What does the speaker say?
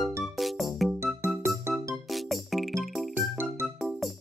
(no speech)